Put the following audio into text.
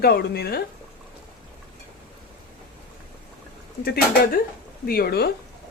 ಗೌಡು ನೀನು ಇಂಚ ತಿರ್ಗದು ದಿಯೋಡು.